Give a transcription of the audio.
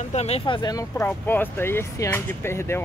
Também fazendo um propósito aí esse ano de perder.